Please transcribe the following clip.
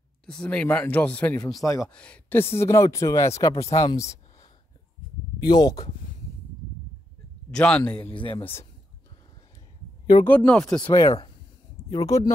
This is me, Martin Joseph Sweeney from Sligo. This is going out to Scrapper Tom's yoke. John, his name is. You were good enough to swear. You were good enough.